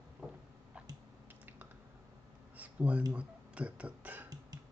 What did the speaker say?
Сплайн вот этот.